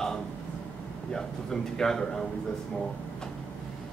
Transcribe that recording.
Yeah, put them together and with a small.